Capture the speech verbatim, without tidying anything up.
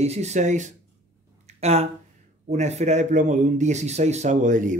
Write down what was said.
dieciséis a una esfera de plomo de un dieciseisavo de libra.